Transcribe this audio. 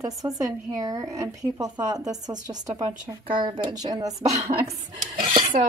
This was in here, and people thought this was just a bunch of garbage in this box. So